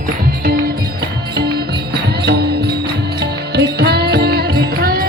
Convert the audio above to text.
Vitthal Vitthal.